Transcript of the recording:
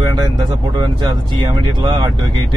വേണ്ട, എന്താ സപ്പോർട്ട് വേണ്ട വെച്ചാൽ അത് ചെയ്യാൻ വേണ്ടിയിട്ടുള്ള അഡ്വക്കേറ്റ്.